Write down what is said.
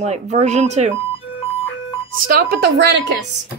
Light version 2. Stop at the Reticus!